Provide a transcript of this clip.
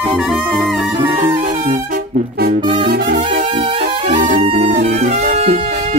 (no speech)